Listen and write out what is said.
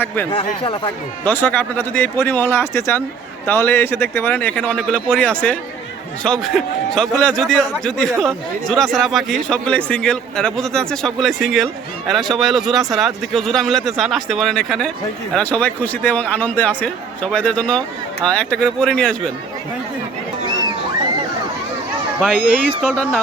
থাকবেন। হ্যাঁ, ইনশাআল্লাহ থাকবো। দর্শক, আপনারা যদি এই পরিমহলে আসতে চান তাহলে এসে দেখতে পারেন, এখানে অনেকগুলো পরি আছে। সবগুলো যদিও জোড়া ছাড়া পাখি, সবগুলোই সিঙ্গেল। এরা বোঝাতে চাচ্ছে সবগুলোই সিঙ্গেল, এরা সবাই হলো জোড়া ছাড়া। যদি কেউ জোড়া মিলাতে চান আসতে পারেন এখানে। এরা সবাই খুশিতে এবং আনন্দে আছে। সবাই এদের জন্য একটা করে পরে নিয়ে আসবেন। ভাই, এই স্টলটার নাম?